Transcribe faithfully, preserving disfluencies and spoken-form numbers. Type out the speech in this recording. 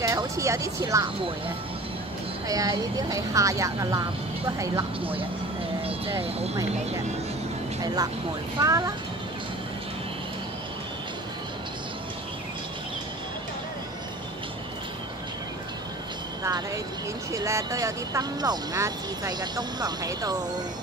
嘅，好似有啲似臘梅啊。係啊，呢啲係夏日嘅臘，呢個係臘梅啊，誒，即係好迷你嘅，係臘梅花啦。嗱，你遠處咧都有啲燈籠啊，自製嘅燈籠喺度。